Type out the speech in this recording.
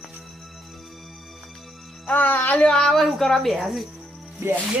આ લ્યો, આવે શું કરવા બે બે.